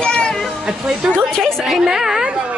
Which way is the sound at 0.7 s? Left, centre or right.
Centre.